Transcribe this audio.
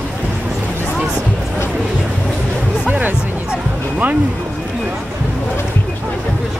Здесь. Сера, извините. Нормально.